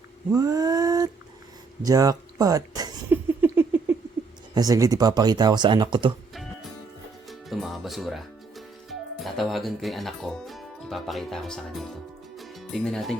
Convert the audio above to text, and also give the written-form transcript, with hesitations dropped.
What? Jackpot. Ay, saglit, ipapakita ko sa anak ko to. Ito mga basura. Tatawagan ko yung anak ko. Ipapakita ko sa kanya to. Tignan natin.